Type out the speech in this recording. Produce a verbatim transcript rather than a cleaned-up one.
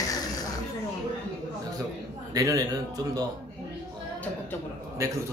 그래서 내년에는 좀 더 적극적으로. 네, 그리고 더.